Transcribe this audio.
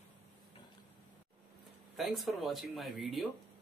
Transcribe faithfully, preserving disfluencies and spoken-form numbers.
Thanks for watching my video.